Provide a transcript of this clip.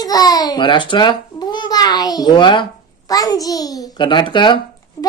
Maharashtra, Mumbai, Goa, Panaji, Karnataka.